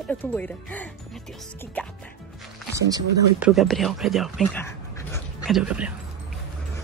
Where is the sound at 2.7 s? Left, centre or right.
Right.